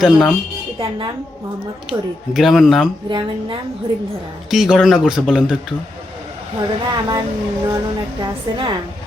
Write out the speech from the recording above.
পিতার নাম? পিতার নাম মোহাম্মদ ফরিদ। গ্রামের নাম? গ্রামের নাম হরিণধরা। কি ঘটনা ঘটছে বলেন তো একটু। ঘটনা, আমার ননদ একটা আছে না,